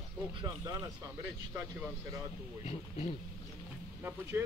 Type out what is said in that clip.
Pokušam danas vam reći šta će vam se raditi u ovoj godini. Na početku.